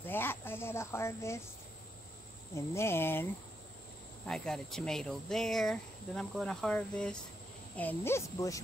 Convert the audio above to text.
That I got to harvest. And then I got a tomato there that I'm going to harvest. And this bush